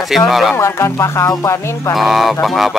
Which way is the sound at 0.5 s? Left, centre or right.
Left.